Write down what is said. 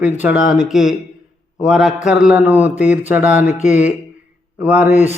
నడిపించడానికి, వారి అక్కర్లను తీర్చడానికి, వారి.